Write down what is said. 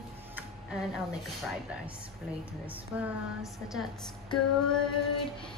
And I'll make a fried rice later as well, so that's good.